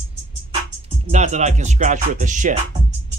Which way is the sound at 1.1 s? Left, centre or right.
Right.